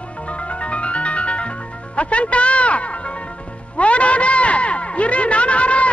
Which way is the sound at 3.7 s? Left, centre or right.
Left.